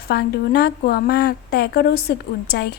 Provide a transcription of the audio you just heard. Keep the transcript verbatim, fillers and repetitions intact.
ฟังดูน่ากลัวมาก แต่ก็รู้สึกอุ่นใจ